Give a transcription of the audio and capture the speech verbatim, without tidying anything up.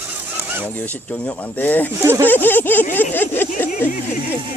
我叫食豬肉，問題。